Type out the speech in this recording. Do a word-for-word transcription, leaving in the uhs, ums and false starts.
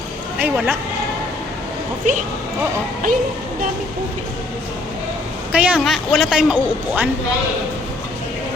Ay, wala. Coffee? Oo. Ayun, ang daming coffee. Kaya nga, wala tayong mauupuan.